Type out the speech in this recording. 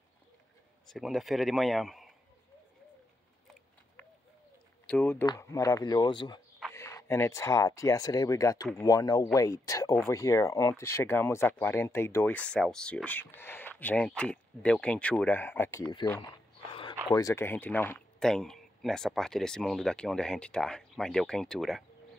Segunda-feira de manhã. Tudo maravilhoso. And it's hot. Yesterday we got to 108 over here. Ontem chegamos a 42 Celsius. Gente, deu quentura aqui, viu? Coisa que a gente não tem nessa parte desse mundo daqui onde a gente tá. Mas deu quentura.